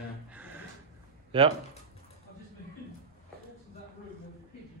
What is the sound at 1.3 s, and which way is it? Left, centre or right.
Speech, centre.